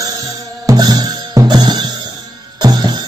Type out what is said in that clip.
(no speech)